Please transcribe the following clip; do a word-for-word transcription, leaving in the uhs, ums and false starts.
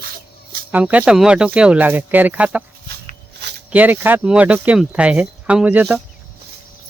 આમ કહેતો મોઢું કેવું લાગે કેરી ખાતો? કેરી ખાત મોઢું કેમ થાય છે? આમ જો તો.